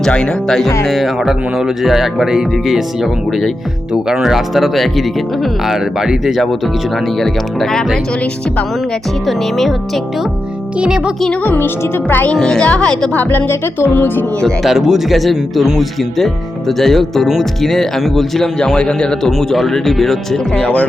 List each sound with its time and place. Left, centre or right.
0.1 s speech: centre
0.9 s speech: centre
5.7 s speech: centre
7.2 s speech: centre
9.2 s speech: centre
10.8 s speech: centre
11.4 s speech: left
12.3 s speech: centre
13.1 s speech: left
14.6 s speech: centre
16.0 s speech: centre
20.6 s speech: left